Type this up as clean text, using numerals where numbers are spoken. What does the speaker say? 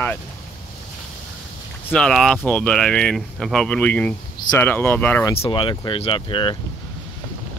It's not awful, but I mean, I'm hoping we can set it a little better once the weather clears up here.